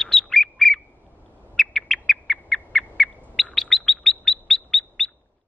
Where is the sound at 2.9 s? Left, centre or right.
Centre.